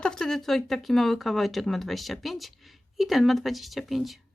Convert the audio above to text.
To wtedy tutaj taki mały kawałeczek ma 25 i ten ma 25.